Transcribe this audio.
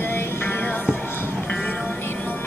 Here. We don't need no.